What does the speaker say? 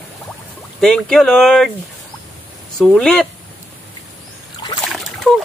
Thank you, Lord. Sulit.